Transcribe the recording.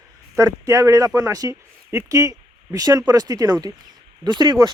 तर त्यावेळेला पण अशी इतकी भीषण परिस्थिती नव्हती. दुसरी गोष्ट.